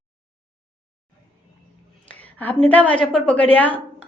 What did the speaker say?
આપ નેતા ભાજપ પર બગડ્યા.